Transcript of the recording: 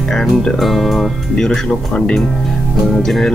And duration of funding, general.